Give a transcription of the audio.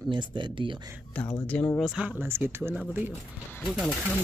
Miss that deal. Dollar General's hot. Let's get to another deal. We're going to come